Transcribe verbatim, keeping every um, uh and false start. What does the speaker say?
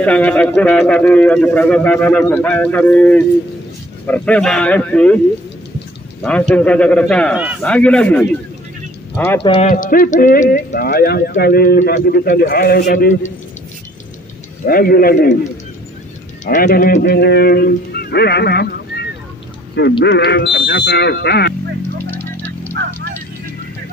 Sangat akurat tadi yang diperagakan oleh pemain dari Persema F C. Langsung saja ke depan. Lagi-lagi. Apa shooting? Sayang sekali masih bisa dihalau tadi. Lagi-lagi. Ada nomor punggung dua enam. Sembilan ternyata.